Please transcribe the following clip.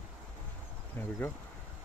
There we go.